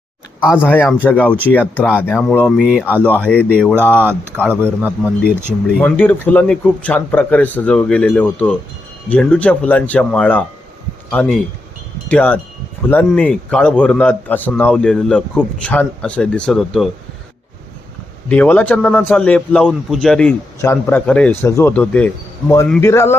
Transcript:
आज आहे आमच्या गावची यात्रा, त्यामुळं मी आलो आहे देवळात, काळभैरवनाथ मंदिर, चिंबळी. मंदिर फुलांनी खूप छान प्रकारे सजवलं गेलेलं होतं. झेंडूच्या फुलांच्या माळा आणि त्यात फुलांनी काळभैरवनाथ असं नाव लिहिलेलं खूप छान असं दिसत होतं. देवाला चंदनाचा लेप लावून पुजारी छान प्रकारे सजवत होते मंदिराला.